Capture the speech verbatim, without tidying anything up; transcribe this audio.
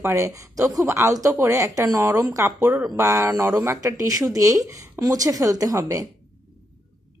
পারে। তো খুব আলতো করে একটা নরম কাপড় বা নরম একটা টিস্যু দিয়েই মুছে ফেলতে হবে।